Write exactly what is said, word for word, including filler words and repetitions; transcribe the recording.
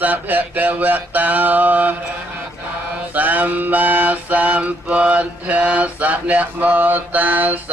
สะภะคะวะโต สัมมาสัมพุทธัสสะนะโมตัสสะ